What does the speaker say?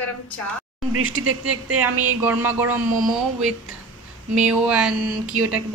বৃষ্টি দেখতে দেখতে আমি গরমা গরম মোমো with Mayo and কি ওটাকে।